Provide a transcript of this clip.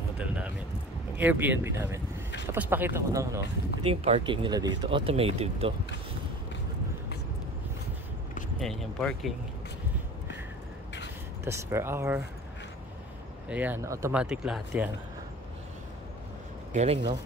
Hotel namin. Yung Airbnb namin. Tapos pakita ko lang, no. Ito yung parking nila dito. Automated to. Ayan yung parking. Tapos per hour. Ayan, automatic lahat yan. Galing, no?